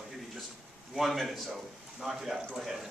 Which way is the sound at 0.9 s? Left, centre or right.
Centre.